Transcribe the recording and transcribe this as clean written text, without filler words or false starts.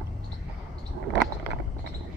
(no speech)